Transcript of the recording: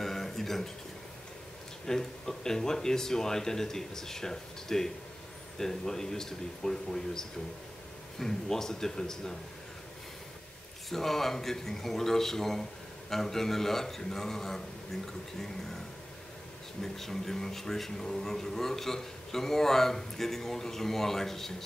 Identity. And what is your identity as a chef today than what it used to be 44 years ago? What's the difference now? So I'm getting older, so I've done a lot, you know. I've been cooking, make some demonstration all over the world. So the more I'm getting older, the more I like the things.